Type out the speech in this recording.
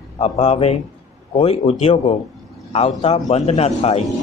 અભાવે કોઈ ઉદ્યોગો આવતા બંધ ન થાય.